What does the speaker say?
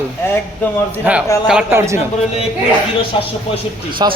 একদম original colour. কালারটা original। Number হলো 210765।